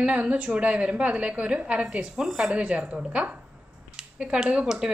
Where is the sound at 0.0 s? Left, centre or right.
Right; by 2.5 s centre.